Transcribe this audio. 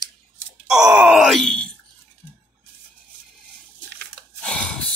Ay!